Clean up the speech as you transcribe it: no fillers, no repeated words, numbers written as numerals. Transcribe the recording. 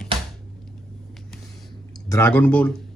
Dragon Ball.